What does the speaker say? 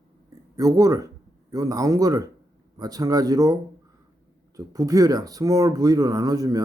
요거를, 요 나온 거를 마찬가지로 부피유량 small v로 나눠주면.